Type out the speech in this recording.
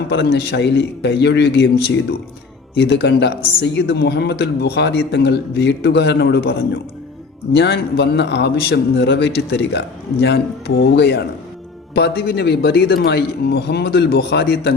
പറഞ്ഞ ശൈലി കൈയൊഴിയുകയും ചെയ്തു. ഇത് കണ്ട സയ്യിദ് മുഹമ്മദുൽ ബുഖാരി തങ്ങൾ വീട്ടുകാരനോട് പറഞ്ഞു, ഞാൻ വന്ന ആവശ്യം നിറവേറ്റിത്തരിക, ഞാൻ പോവുകയാണ്. പതിവിന് വിപരീതമായി മുഹമ്മദുൽ ബുഖാരി.